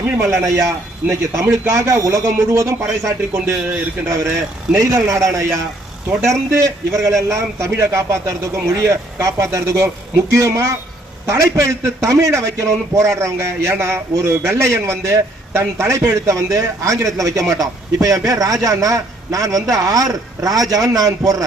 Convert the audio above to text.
தமிழ் மல்லன் ஐயா இன்னைக்கு தமிழுக்காக உலகம் முழுவதும் பறைசாற்றி கொண்டு இருக்கின்றவர். நெய்தல் நாடான் ஐயா. தொடர்ந்து இவர்கள் எல்லாம் தமிழை காப்பாத்துறதுக்கும் மொழியை காப்பாத்துறதுக்கும் முக்கியமா தலைப்பெழுத்து தமிழை வைக்கணும்னு போராடுறவங்க. ஏன்னா ஒரு வெள்ளையன் வந்து தன் தலைப்பெழுத்தை வந்து ஆங்கிலத்துல வைக்க மாட்டான். இப்ப என் பேர் ராஜான்னா நான் வந்து ஆர் ராஜான்னு நான் போடுறேன்.